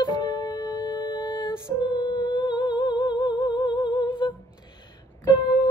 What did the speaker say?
Go.